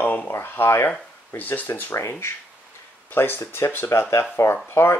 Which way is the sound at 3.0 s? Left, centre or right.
Left.